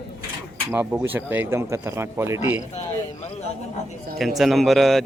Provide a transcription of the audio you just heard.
माप बघू शकता, एकदम खतरनाक क्वालिटी आहे. त्यांचा नंबर.